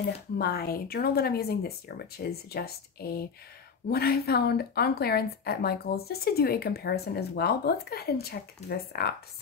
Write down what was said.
My journal that I'm using this year, which is just a one I found on clearance at Michael's, just to do a comparison as well. But let's go ahead and check this out.